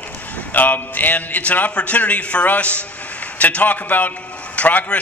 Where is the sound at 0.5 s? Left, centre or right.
Left.